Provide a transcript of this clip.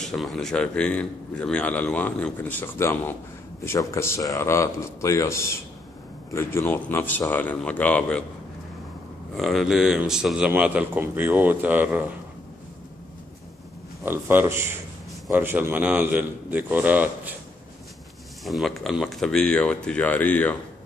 زي ما إحنا شايفين بجميع الألوان، يمكن استخدامه لشبك السيارات، للطيس، للجنوط نفسها، للمقابض، لمستلزمات الكمبيوتر، الفرش، فرش المنازل، ديكورات المكتبية والتجارية.